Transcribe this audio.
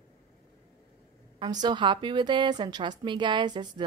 I'm so happy with this, and trust me guys, it's